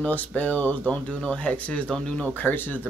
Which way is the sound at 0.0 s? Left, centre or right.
Centre.